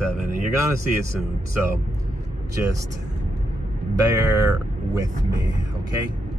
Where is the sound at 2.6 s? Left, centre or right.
Centre.